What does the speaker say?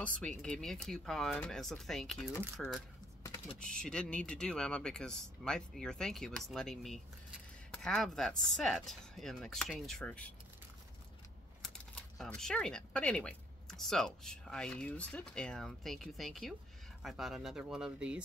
Sweet and gave me a coupon as a thank you for, which she didn't need to do, Emma, because your thank you was letting me have that set in exchange for sharing it. But anyway, so I used it, and thank you, thank you. I bought another one of these.